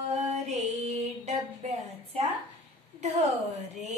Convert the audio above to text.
रे डब्याचा ध रे.